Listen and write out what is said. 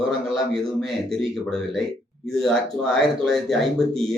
விவரங்கள்லாம் எதுவுமே தெரிவிக்கப்படவில்லை. இது ஆக்சுவலாக 1957.